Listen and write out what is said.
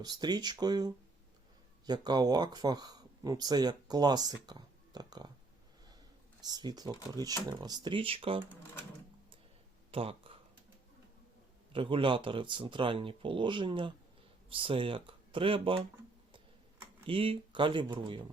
Стрічкою, яка у акфах, ну, це як класика така. Світло-коричнева стрічка. Так. Регулятори в центральні положення. Все як треба. І калібруємо.